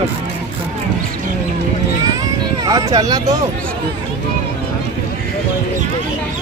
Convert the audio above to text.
हाँ चलना तो।